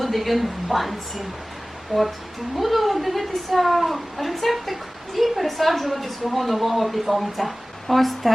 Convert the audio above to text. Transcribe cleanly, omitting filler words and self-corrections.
Буде він в банці. От, буду дивитися рецептик і пересаджувати свого нового питомця. Ось.